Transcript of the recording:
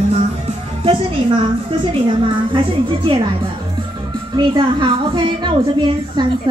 吗？这是你吗？这是你的吗？还是你是借来的？你的，好，OK，那我这边3分。